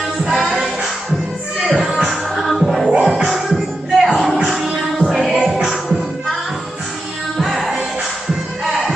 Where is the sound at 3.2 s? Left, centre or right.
Centre.